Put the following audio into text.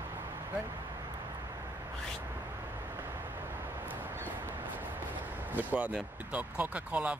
Dokładnie. To Coca-Cola.